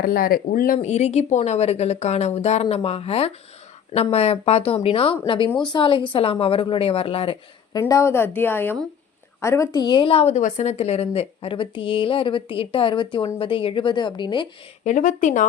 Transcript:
வரலாறு உள்ளம் இறுகி போனவர்களுக்கான உதாரணமாக நம்ம பார்த்தோம் அப்படின்னா நபி மூசா அலைஹிஸ்ஸலாம் அவர்களுடைய வரலாறு 2வது அத்தியாயம் 67வது வசனத்திலிருந்து 67, 68, 69, 70 அப்படின்னு 74